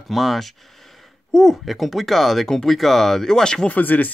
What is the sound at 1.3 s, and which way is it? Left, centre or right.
Speech, centre.